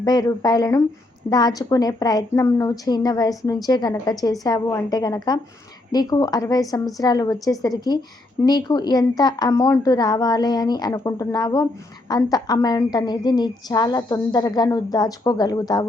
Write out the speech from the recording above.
70 రూపాయలను దాచుకునే ప్రయత్నం నువ్వు చిన్న వయసు నుంచే కనుక చేసావు అంటే కనుక నీకు 60 సంవత్సరాలు వచ్చేసరికి నీకు ఎంత అమౌంట్ రావాలి అని అనుకుంటున్నావో అంత అమౌంట్ అనేది నీ చాలా తొందరగా నువ్వు దాచుకోగలుగుతావు.